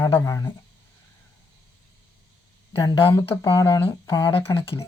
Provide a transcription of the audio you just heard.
പാഠമാണ്. രണ്ടാമത്തെ പാഠമാണ് പാഠക്കണക്കിൽ.